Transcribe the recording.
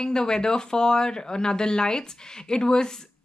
The weather for Northern Lights, it was